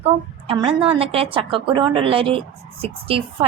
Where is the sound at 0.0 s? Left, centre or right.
Centre.